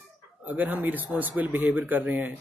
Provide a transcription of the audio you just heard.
अगर हम irresponsible behaviour कर रहे हैं।